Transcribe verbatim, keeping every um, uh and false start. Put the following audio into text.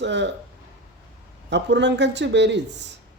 अपूर्णांकांची बेरीज.